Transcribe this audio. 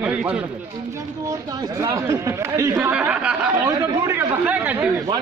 बहुत तो बूढ़ के बना।